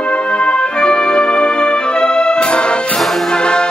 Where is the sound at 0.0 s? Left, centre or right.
Left.